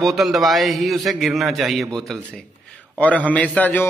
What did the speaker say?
बोतल दबाए ही उसे गिरना चाहिए बोतल से। और हमेशा जो